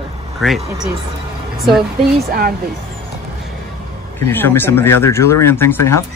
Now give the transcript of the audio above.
Great. It is. So these are these. Can you show me some of the other jewelry and things they have?